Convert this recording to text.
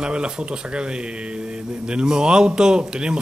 A ver las fotos acá del nuevo auto. Tenemos